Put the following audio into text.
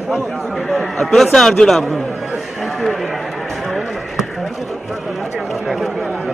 పిలుస్తా అర్జున్.